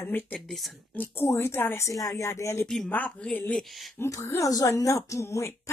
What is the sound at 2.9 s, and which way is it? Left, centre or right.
Speech, left.